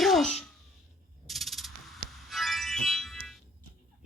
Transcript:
Proszę.